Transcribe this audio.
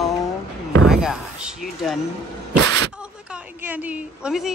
Oh my gosh, you done all the cotton candy. Let me see.